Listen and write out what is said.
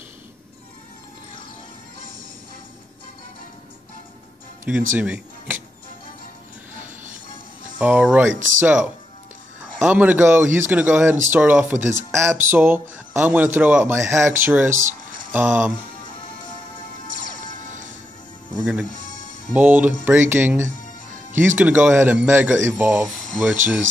You can see me. Alright, so I'm going to go, he's going to go ahead and start off with his Absol. I'm going to throw out my Haxorus. We're going to Mold, Breaking. He's going to go ahead and Mega Evolve, which is